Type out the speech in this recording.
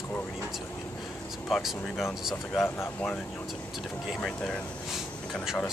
Score we needed to. I mean, some pucks, some rebounds and stuff like that, and that one, you know, it's a different game right there, and it kind of shot us.